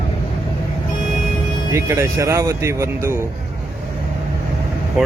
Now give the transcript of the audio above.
ಈ ಕಡೆ ಶರಾವತಿ ಒಂದು.